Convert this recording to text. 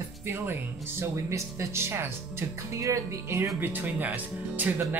Feeling, so we missed the chance to clear the air between us to the.